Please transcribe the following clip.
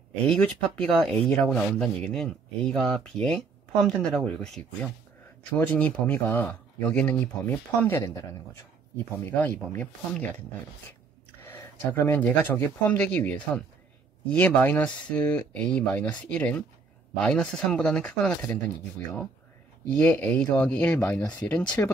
A 교집합 B가 A라고 나온다는 얘기는 A가 B에 포함된다라고 읽을 수 있고요. 주어진 이 범위가 여기 있는 이 범위에 포함돼야 된다라는 거죠. 이 범위가 이 범위에 포함돼야 된다, 이렇게. 자, 그러면 얘가 저기에 포함되기 위해선 2의 마이너스 A 마이너스 1은 마이너스 3보다는 크거나 같아야 된다는 얘기고요. 2의 A 더하기 1 마이너스 1은 7보다